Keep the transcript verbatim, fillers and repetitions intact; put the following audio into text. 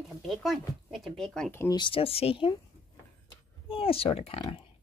A big one. It's a big one. Can you still see him? Yeah, sort of, kind of.